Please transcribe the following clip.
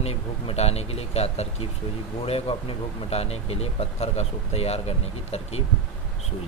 अपनी भूख मिटाने के लिए क्या तरकीब सूझी? बूढ़े को अपनी भूख मिटाने के लिए पत्थर का सूप तैयार करने की तरकीब सूझी।